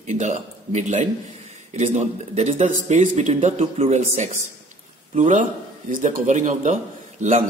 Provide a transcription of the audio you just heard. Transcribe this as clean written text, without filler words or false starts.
In the midline. It is known, that is the space between the two pleural sacs. Pleura is the covering of the lung.